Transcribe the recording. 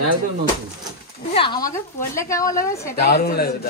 একদম নতুন। আমাকে পরলে কেমন লাগবে সেটা দারুণ লাগবে।